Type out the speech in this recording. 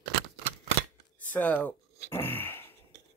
So.